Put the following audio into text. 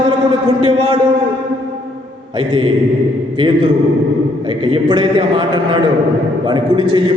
సేవకుడు కుంటివాడు. అయితే పేతురు ఎప్పుడైతే ఆ మాట అన్నాడో వాని కుడి చెయ్యి.